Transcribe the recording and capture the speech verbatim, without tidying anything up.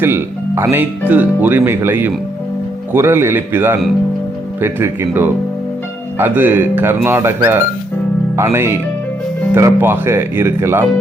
அனைத்து உரிமைகளையும் குரல் எழுப்பிதான் பெற்றிருக்கின்றோம். அது கர்நாடக அணை திறப்பாக இருக்கலாம்.